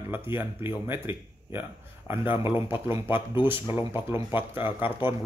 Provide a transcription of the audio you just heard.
latihan pliometrik, ya. Anda melompat-lompat dus, melompat-lompat karton,